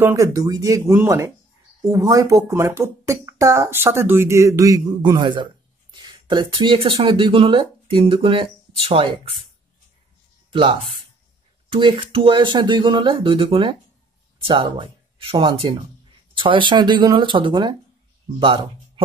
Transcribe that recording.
সমীকরণকে 2 দিয়ে গুণ মানে উভয় পক্ষ, মানে প্রত্যেকটার সাথে 2 দিয়ে 2 গুণ হয়ে যাবে। তাহলে 3x এর সঙ্গে 2 গুণ হলে 3 দুগুণে 6x plus 2x 2y এর সঙ্গে 2 গুণ হলে 2 দুগুণে 4y সমান চিহ্ন, 6-এর সঙ্গে 2 গুণ হলে 6 দুগুণে 12।